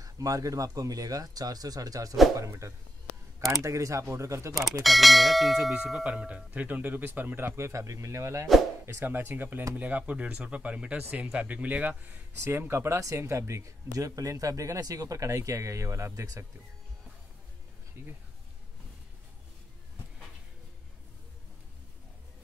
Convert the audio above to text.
Market में आपको मिलेगा 400 450 रुपये पर मीटर। कांतागिरी से आप ऑर्डर करते हो तो आपको ये फैब्रिक मिलेगा 320 रुपये पर मीटर, 320 रुपीज़ पर मीटर आपको ये फैब्रिक मिलने वाला है। इसका मैचिंग का प्लेन मिलेगा आपको 150 रुपये पर metre, same fabric मिलेगा, सेम कपड़ा सेम फैब्रिक। जो प्लेन फैब्रिक है ना, इसी के ऊपर कढ़ाई किया गया है ये वाला, आप देख सकते हो, ठीक है।